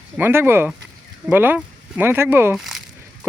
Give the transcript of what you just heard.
মনে থাকবো? বলো, মনে থাকবো?